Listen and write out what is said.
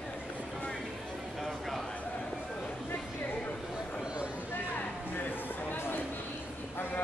Oh God.